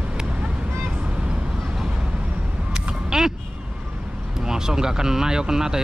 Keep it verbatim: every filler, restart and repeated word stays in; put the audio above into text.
Mm. Masuk nggak kena, yo kena.